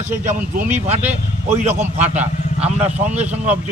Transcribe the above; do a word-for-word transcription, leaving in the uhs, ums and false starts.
সে যেমন জমি ফাটে ওই রকম ফাটা। আমরা সঙ্গে সঙ্গে।